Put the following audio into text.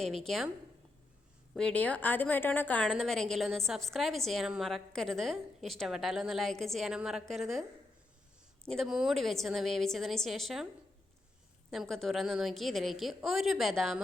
വേവിക്കാം. വീഡിയോ ആദ്യമായിട്ടാണ് കാണുന്നവരെങ്കിൽ ഒന്ന് സബ്സ്ക്രൈബ് ചെയ്യാനും മറക്കരുത്. ഇഷ്ടപ്പെട്ടാലൊന്ന് ലൈക്ക് ചെയ്യാനും മറക്കരുത്. ഇത് മൂടി വെച്ചൊന്ന് വേവിച്ചതിന് ശേഷം നമുക്ക് തുറന്ന് നോക്കി ഇതിലേക്ക് ഒരു ബദാം.